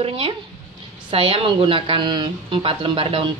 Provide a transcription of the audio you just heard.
Saya menggunakan 4 lembar daun.